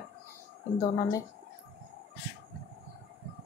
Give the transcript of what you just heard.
इन दोनों ने।